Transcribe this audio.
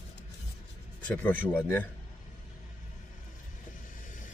Przeprosił ładnie.